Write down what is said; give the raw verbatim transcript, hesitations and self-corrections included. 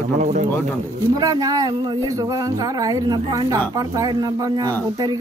പോയിട്ടുണ്ട്. ഇവിടെ ഞാൻ ഈ സുഖം സാറായിരുന്നപ്പോ അതിന്റെ അപ്പുറത്തായിരുന്നപ്പോ ഞാൻ പുത്തരി.